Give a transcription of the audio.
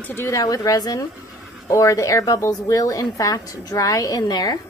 To do that with resin, or the air bubbles will in fact dry in there.